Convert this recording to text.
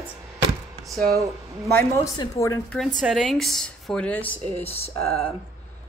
So my most important print settings for this is